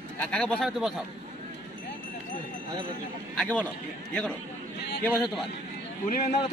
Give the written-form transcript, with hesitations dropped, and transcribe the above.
কাকে বসাবে? তো বসাও, আগে বলো, ইয়ে করো, কে বসে তোমার?